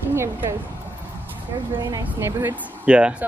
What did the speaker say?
Here because there's really nice neighborhoods.